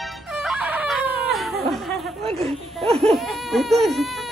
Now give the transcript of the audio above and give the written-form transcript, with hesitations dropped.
なんか痛い。